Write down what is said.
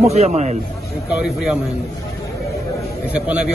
¿Cómo se llama él? Un cabrí fríamente. Se pone.